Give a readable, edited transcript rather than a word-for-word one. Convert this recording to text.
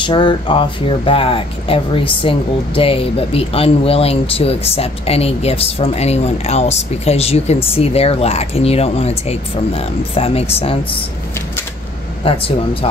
Shirt off your back every single day, but be unwilling to accept any gifts from anyone else because you can see their lack and you don't want to take from them. If that makes sense. That's who I'm talking.